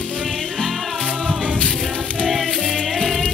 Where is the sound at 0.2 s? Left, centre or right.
Centre.